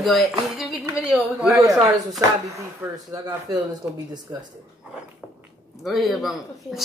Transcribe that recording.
Go ahead, eat it. Get the video. We're gonna try this wasabi beef first, because I got a feeling it's gonna be disgusting. Go ahead, bro.